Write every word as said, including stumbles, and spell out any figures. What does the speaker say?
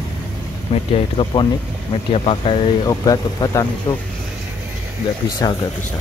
Media hidroponik, media pakai obat-obatan itu nggak bisa, nggak bisa.